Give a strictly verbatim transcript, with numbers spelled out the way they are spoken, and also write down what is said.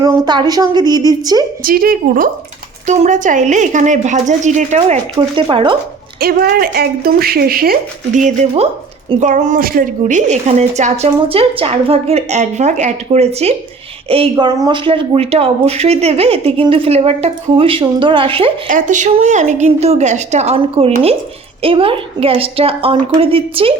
এবং তারই সঙ্গে দিয়ে দিচ্ছি জিরে গুঁড়ো। তোমরা চাইলে এখানে ভাজা জিরেটাও অ্যাড করতে পারো। এবার একদম শেষে দিয়ে দেব গরম মশলার গুঁড়ি। এখানে চা চামচের চার ভাগের এক ভাগ অ্যাড করেছি। এই গরম মশলার গুঁড়িটা অবশ্যই দেবে, এতে কিন্তু ফ্লেভারটা খুবই সুন্দর আসে। এত সময় আমি কিন্তু গ্যাসটা অন করিনি, এবার গ্যাসটা অন করে দিচ্ছি।